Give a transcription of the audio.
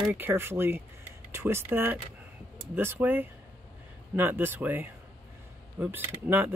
Very carefully twist that this way, not this way. Oops, not